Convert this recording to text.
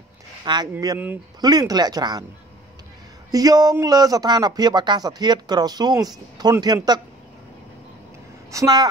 អាចមានភ្លៀងធ្លាក់ច្រើន។ យោងលើស្ថានភាពអាកាសធាតុ ក្រសួងធនធានទឹកស្នើ